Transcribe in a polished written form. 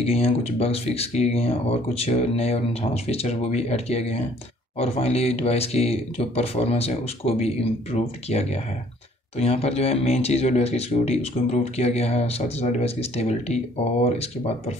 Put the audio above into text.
गई हैं, कुछ बग्स फिक्स किए गए हैं और कुछ नए और इन्हांस फीचर वो भी ऐड किए गए हैं और फाइनली डिवाइस की जो परफॉर्मेंस है उसको भी इम्प्रूव किया गया है। तो यहाँ पर जो है मेन चीज़ जो डिवाइस की सिक्योरिटी उसको इम्प्रूव किया गया है, साथ ही साथ डिवाइस की स्टेबिलिटी और इसके बाद।